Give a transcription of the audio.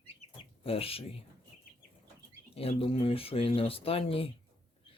Перший. Я думаю, що і не останній.